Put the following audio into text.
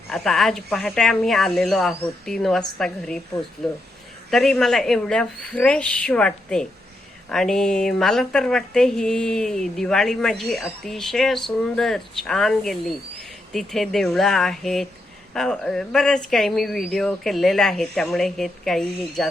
आता आज पहाटे आम्ही आलेलो आहोत, 3 वाजता घरी पोचलो, तरी मला एवढ्या फ्रेश वाटते. आणि मला तर वाटते ही दिवाळी माझी अतिशय सुंदर छान गेली. तिथे देवळं आहेत, बरंच काही मी व्हिडिओ केलेला आहे, त्यामुळे हे काही जास्त.